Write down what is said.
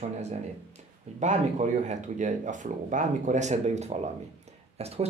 A zenét. Hogy bármikor jöhet ugye a flow, bármikor eszedbe jut valami. Ezt hogy